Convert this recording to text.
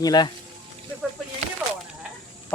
இருக்கீங்களா? இப்ப நீ எங்கே போன?